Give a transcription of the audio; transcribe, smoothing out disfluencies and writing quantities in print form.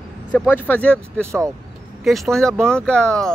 Você pode fazer, pessoal, questões da banca.